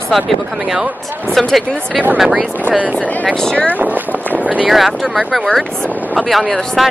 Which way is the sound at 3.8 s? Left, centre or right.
Right.